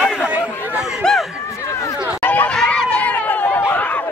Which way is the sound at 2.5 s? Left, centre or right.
Centre.